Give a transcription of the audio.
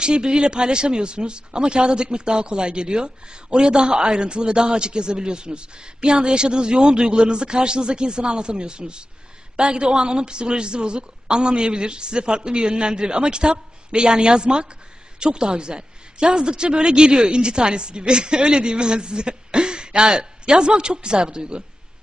Şeyi biriyle paylaşamıyorsunuz ama kağıda dökmek daha kolay geliyor. Oraya daha ayrıntılı ve daha açık yazabiliyorsunuz. Bir anda yaşadığınız yoğun duygularınızı karşınızdaki insana anlatamıyorsunuz. Belki de o an onun psikolojisi bozuk, anlamayabilir, size farklı bir yönlendirebilir. Ama kitap ve yani yazmak çok daha güzel. Yazdıkça böyle geliyor inci tanesi gibi. Öyle diyeyim ben size. Yani yazmak çok güzel bir duygu.